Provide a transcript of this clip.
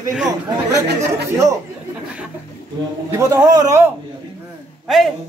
Berarti korupsi ho. Diboto ho do.